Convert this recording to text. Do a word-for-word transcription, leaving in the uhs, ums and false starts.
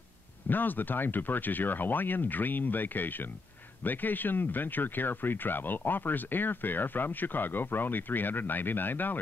Now's the time to purchase your Hawaiian dream vacation. Vacation Venture Carefree Travel offers airfare from Chicago for only three hundred ninety-nine dollars.